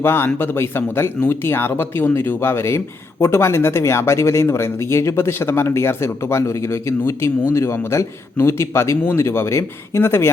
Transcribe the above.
50 പൈസ മുതൽ 161 രൂപ വരെയും. ഒട്ടുപാലിന് ഇന്നത്തെ വ്യാപാരി വിലയെന്ന് പറയുന്നത് 70% DRC ഒട്ടുപാലിന് ഒരു കിലോയ്ക്ക് 103 രൂപ മുതൽ 113 രൂപ വരെയും. ഇന്നത്തെ